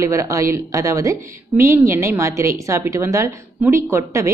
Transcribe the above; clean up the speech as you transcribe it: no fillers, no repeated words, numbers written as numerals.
Liver oil, அதாவது மீன் எண்ணெய் மாத்திரை சாப்பிட்டு வந்தால் முடி கொட்டவே.